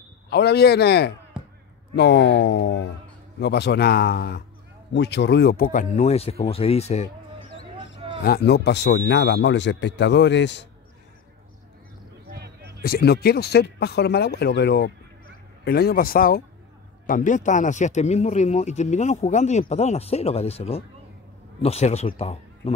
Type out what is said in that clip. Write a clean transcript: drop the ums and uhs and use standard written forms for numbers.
Ahora viene. No, no pasó nada. Mucho ruido, pocas nueces, como se dice. Ah, no pasó nada, amables espectadores. No quiero ser pájaro mal agüero, pero el año pasado también estaban así a este mismo ritmo y terminaron jugando y empataron a 0, parece, ¿no? No sé el resultado. No me